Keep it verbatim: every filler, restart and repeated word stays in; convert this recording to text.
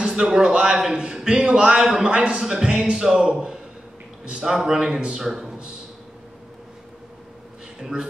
Us that we're alive, and being alive reminds us of the pain, so we stop running in circles and